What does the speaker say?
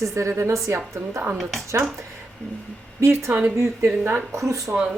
Sizlere de nasıl yaptığımı da anlatacağım. Bir tane büyüklerinden kuru soğanı.